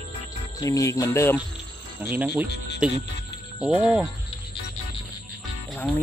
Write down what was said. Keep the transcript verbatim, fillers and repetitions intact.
ไม่มีอีกเหมือนเดิม อย่างนี้นะอุ๊ยตึง โอ้ หลังนี้